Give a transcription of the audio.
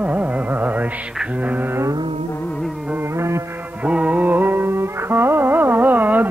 Aşkın bu kadar.